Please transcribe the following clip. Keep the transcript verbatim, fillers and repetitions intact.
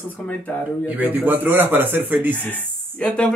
Seus comentários. E, y veinticuatro horas para ser felices. E até o